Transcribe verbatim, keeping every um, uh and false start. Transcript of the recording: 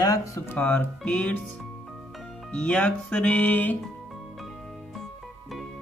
X for kids, X-ray.